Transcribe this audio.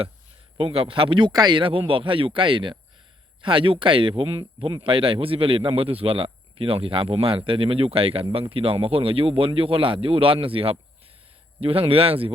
ผมกับถ้าผมอยู่ใกล้นะ ผมบอกถ้าอยู่ใกล้เนี่ย ถ้าอยู่ใกล้เนี่ยผมไปได้ ผมสิไปเล่นนำเบิดทุกสวนล่ะ พี่น้องที่ถามผมมา แต่นี่มันอยู่ไกลกัน บางพี่น้องบางคนก็อยู่อุบล อยู่โคราช อยู่อุดรจังซี่ครับ อยู่ทางเหนือจังซี่